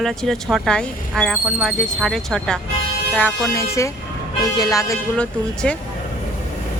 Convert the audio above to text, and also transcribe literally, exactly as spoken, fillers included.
ছিল ছটায় আর এখন বাজে সাড়ে ছটা। তা এখন এসে এই যে লাগেজগুলো তুলছে।